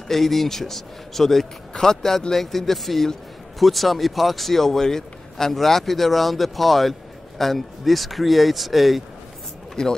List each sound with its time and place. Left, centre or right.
0.1 s a man's voice: centre
9.8 s a man's voice: centre